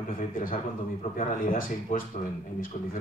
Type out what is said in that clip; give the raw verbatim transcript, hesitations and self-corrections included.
Empezó a interesar cuando mi propia realidad se ha impuesto en, en mis condiciones.